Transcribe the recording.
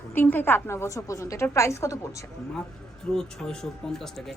3 থেকে 8-9 বছর পর্যন্ত। এটার প্রাইস কত পড়ছে? মাত্র 650 টাকা।